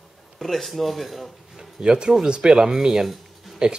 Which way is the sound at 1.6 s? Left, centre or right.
Right.